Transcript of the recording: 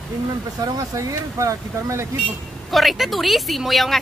Y me empezaron a seguir para quitarme el equipo. Corriste durísimo y aún